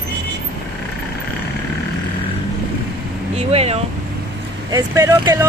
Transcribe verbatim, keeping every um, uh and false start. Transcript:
Y bueno, espero que lo